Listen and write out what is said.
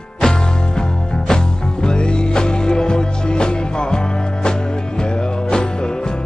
Play your heart, yell.